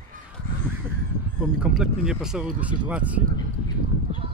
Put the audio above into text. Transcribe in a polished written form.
Bo mi kompletnie nie pasował do sytuacji.